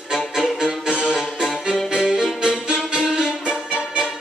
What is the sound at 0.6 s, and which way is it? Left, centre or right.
Music, right.